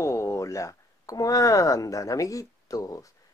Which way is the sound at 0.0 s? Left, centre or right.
Left.